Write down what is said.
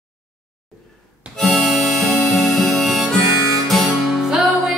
Flowing.